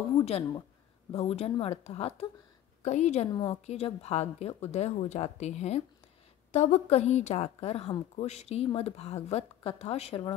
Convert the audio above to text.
बहुजन्म अर्थात कई जन्मों के जब भाग्य उदय हो जाते हैं, तब कहीं जाकर हमको श्रीमद् भागवत कथा श्रवण।